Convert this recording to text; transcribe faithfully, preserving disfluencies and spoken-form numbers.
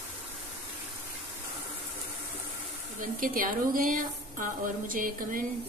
बन के तैयार हो गए हैं। और मुझे कमेंट।